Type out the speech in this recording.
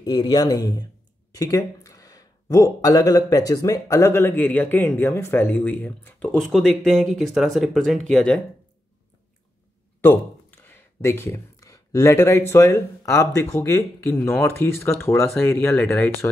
Area नहीं है, ठीक है, वो अलग अलग पैचेस में अलग अलग एरिया के इंडिया में फैली हुई है। तो उसको देखते हैं कि किस तरह से रिप्रेजेंट किया जाए। तो देखिए, लेटेराइट सॉइल आप देखोगे कि नॉर्थ ईस्ट का थोड़ा सा area laterite soil.